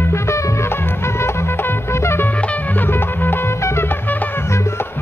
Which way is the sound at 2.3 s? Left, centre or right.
Centre.